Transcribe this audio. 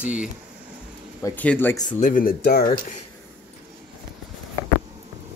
See, my kid likes to live in the dark.